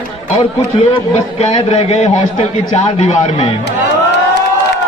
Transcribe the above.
और कुछ लोग बस कैद रह गए हॉस्टल की चार दीवार में।